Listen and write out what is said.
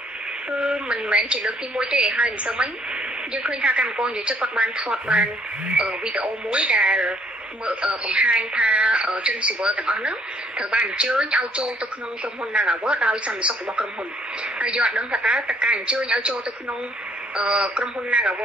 គឺមិនមែនជាលើកទី1ទេហើយម្សិលមិញយើងឃើញថាកម្មករនិយោជិតគាត់បានថតបានវីដេអូមួយដែលមើលបង្ហាញថាជនស៊ីវិលទាំងអស់ហ្នឹងត្រូវបានអញ្ជើញឲ្យចូលទៅក្នុងក្រុមហ៊ុន NagaWorld ដោយសន្តិសុខរបស់ក្រុមហ៊ុនហើយយកអត់ដឹងថាតើការអញ្ជើញឲ្យចូលទៅក្នុងក្រុមហ៊ុន NagaWorld។